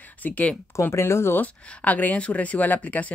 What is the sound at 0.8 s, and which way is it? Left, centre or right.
Speech, left.